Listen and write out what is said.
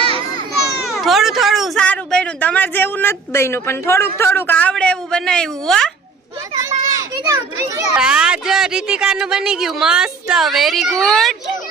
થોડું થોડું સારું બન્યું, તમારે જેવું નથી બન્યું, પણ થોડુંક થોડુંક આવડે એવું બનાવ્યું હો. હા, જો રીતિકાનું બની ગયું મસ્ત, વેરી ગુડ.